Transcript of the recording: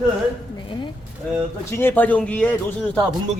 네. 그 진일 파종기에 노스스타 분무기.